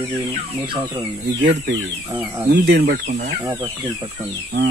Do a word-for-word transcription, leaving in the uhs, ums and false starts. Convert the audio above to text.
ఇది మూడు సంవత్సరాలు ఉంది. ఈ గేదె పెయ్యి ముందు దీన్ని పట్టుకుందా? ఫస్ట్ దీన్ని పట్టుకుంది.